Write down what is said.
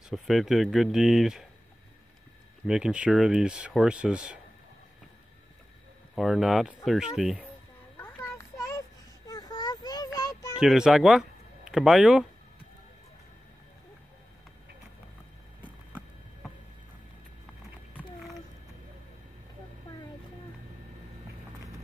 So Faith did a good deed, making sure these horses are not thirsty. ¿Quieres agua, caballo?